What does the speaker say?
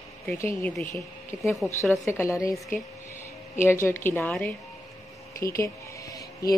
देखें, ये देखिए कितने खूबसूरत से कलर है इसके। एयर जेट की नार है, ठीक है। ये।